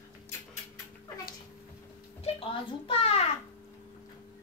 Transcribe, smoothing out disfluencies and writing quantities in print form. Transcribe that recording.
Und jetzt. Oh, super.